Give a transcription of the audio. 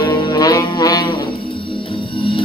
(no speech)